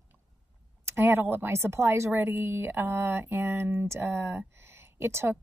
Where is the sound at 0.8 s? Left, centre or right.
Right.